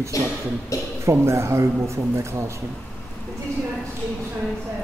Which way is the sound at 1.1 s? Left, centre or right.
Right.